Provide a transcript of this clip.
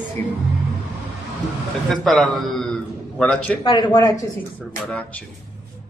Este es para el huarache. Para el huarache, sí. Este es el huarache.